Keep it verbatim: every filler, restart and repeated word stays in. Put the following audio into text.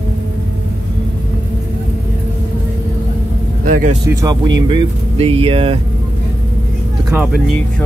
There goes two twelve William Booth, the uh, the carbon neutral.